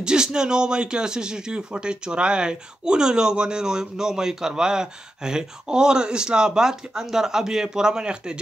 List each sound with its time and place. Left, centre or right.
0.0 s a man's voice: centre